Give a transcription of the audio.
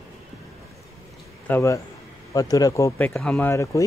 තව වතුර කෝප්ප එකහමාරකුයි.